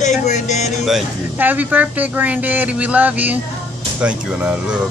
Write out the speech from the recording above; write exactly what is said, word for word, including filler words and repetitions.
Hey, Granddaddy. Thank you. Happy birthday, Granddaddy. We love you. Thank you, and I love.